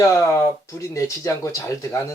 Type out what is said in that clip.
불이 내치지 않고 잘 들어가는.